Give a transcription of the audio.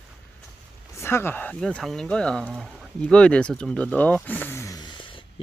사과, 이건 삭는 거야. 이거에 대해서 좀 더.